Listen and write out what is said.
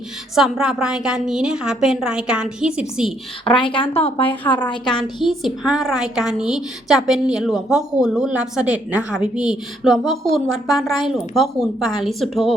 สำหรับรายการนี้นะคะเป็นรายการที่ 14 รายการต่อไปค่ะรายการที่ 15 รายการนี้จะเป็นเหรียญหลวงพ่อคูณรุ่นรับเสด็จนะคะพี่ๆหลวงพ่อคูณวัดบ้านไร่หลวงพ่อคูณปาริสุทโธ